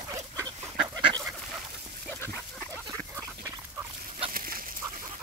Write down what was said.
(no speech)